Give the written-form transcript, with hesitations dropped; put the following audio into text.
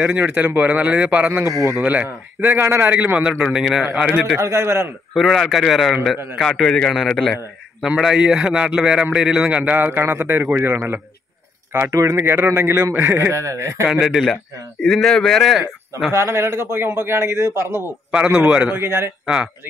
എറിഞ്ഞു പിടിച്ചാലും പോരാ, നല്ല രീതിയിൽ പറന്നങ്ങ് പോകുന്നു അല്ലേ? ഇതിനെ കാണാൻ ആരെങ്കിലും വന്നിട്ടുണ്ടോ ഇങ്ങനെ അറിഞ്ഞിട്ട്? ആൾക്കാർ വരാറുണ്ട്, ഒരുപാട് ആൾക്കാർ വരാറുണ്ട് കാട്ടുകോഴി കാണാനായിട്ടല്ലേ? നമ്മുടെ ഈ നാട്ടിൽ വേറെ നമ്മുടെ ഏരിയയിലൊന്നും കാണാത്ത ഒരു കോഴികളാണല്ലോ കാട്ടുകോഴി എന്ന് കേട്ടിട്ടുണ്ടെങ്കിലും കണ്ടിട്ടില്ല. ഇതിന്റെ വേറെ പറന്നു പോകും, പറന്നു പോവായിരുന്നു.